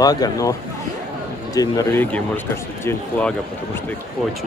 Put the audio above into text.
Флага, но День Норвегии, можно сказать, что день флага, потому что их очень.